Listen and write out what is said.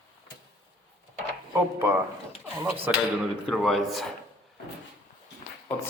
Опа, вона всередину відкривається. От.